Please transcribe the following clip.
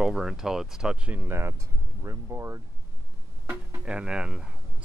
Over until it's touching that rim board, and then